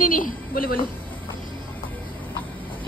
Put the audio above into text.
Ni, boleh boleh.